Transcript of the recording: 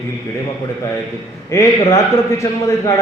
किडे मकोडे काय येतील. एक रात्र किचनमध्ये काढा.